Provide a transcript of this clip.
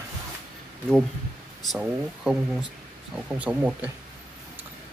Nhôm 6061 đây.